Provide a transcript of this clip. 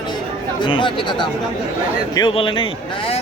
কয় টাকা দাম? কেউ বলে নেই? না।